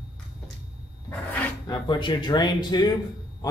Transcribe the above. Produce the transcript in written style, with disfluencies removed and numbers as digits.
Now put your drain tube